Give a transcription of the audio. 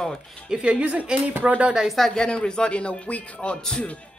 If you're using any product that you start getting result in a week or two,